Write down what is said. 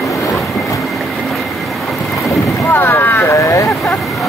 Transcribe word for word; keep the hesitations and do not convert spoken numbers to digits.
哇！ Okay.